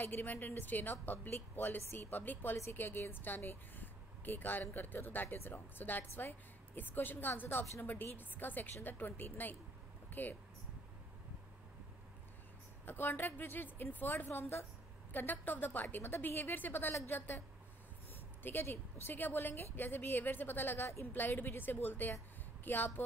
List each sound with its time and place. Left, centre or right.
0.0 s speech: left
10.0 s a sound: left
12.8 s speech: left
18.4 s speech: left
21.1 s speech: left